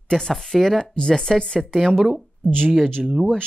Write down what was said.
Terça-feira, 17 de setembro, dia de lua.